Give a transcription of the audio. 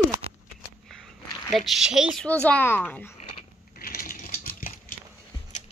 The chase was on.